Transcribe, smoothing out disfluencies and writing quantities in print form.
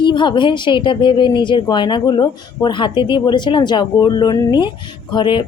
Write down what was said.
কীভাবে সেইটা ভেবে নিজের গয়নাগুলো ওর হাতে দিয়ে বলেছিলাম, যাও গোল্ড লোন নিয়ে ঘরে।